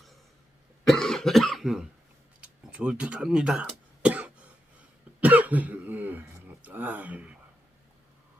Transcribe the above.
좋을 듯 합니다. 아.